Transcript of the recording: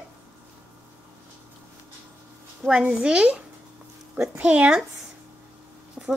Onesie with pants, with